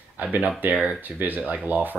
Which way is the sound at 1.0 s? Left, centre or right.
Right.